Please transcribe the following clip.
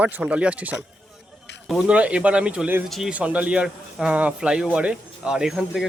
সন্ডালিয়া station. বন্ধুরা, এবার আমি চলে এসেছি সন্ডালিয়ার ফ্লাইওভারে, আর এখান থেকে